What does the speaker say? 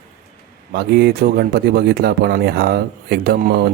मागे जो गणपती बघितला आपण आणि हा एकदम.